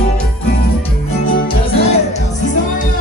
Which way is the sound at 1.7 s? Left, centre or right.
Centre.